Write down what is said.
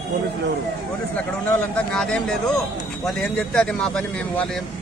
పోలీసులు అక్కడ ఉన్న వాళ్ళంతా మాదేం లేదు, వాళ్ళు ఏం చెప్తే అది మా పని, మేము వాళ్ళు ఏం.